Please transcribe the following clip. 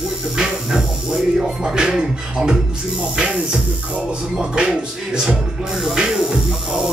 With the blunt, now I'm way off my game. I'm losing my balance in the cause of my goals. It's hard to blame the real when we call.